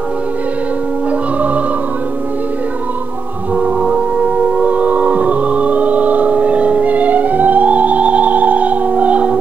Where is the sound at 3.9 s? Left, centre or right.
Right.